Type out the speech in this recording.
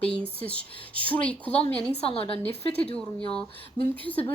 Beyinsiz, şurayı kullanmayan insanlardan nefret ediyorum ya. Mümkünse böyle.